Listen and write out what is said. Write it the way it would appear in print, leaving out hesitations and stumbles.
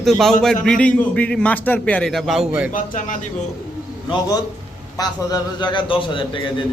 তো বাবু ভাইয়ের breeding master pair এটা বাবু ভাইয়ের। বাচ্চা না দিব, নগদ 5,000-এর জায়গায় 10,000 টাকা দিয়ে।